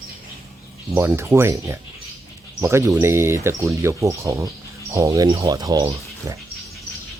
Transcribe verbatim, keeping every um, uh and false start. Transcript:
บอลถ้วยเนี่ย มันก็อยู่ในตระกูลเดียวพวกของห่อเงินห่อทองนะ